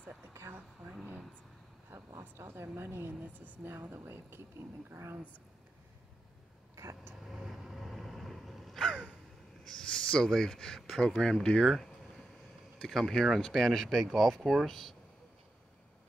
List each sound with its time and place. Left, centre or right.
0.3 s speech: right
1.9 s speech: right
6.7 s vehicle: right
7.2 s a sound: centre
9.7 s speech: centre
12.7 s speech: centre